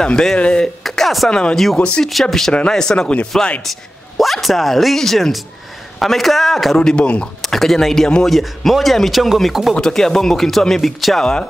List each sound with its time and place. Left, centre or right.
0.0 s speech: centre
0.8 s a sound: centre
1.3 s speech: centre
2.0 s speech: centre
4.2 s speech: centre
6.9 s speech: left
7.4 s speech: centre
9.8 s speech: centre